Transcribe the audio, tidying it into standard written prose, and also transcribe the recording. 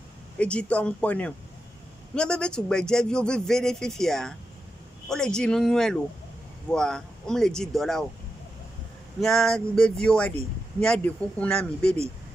Edzitɔ ŋkpɔnɛ o. Míabe be tugbedzeviwo veve ɖe fifia, wole dzi nu nyuie lo, vɔa womele dzi dɔ la o. Míabe viwoa ɖe, míaɖe kuku na mi be ɖe.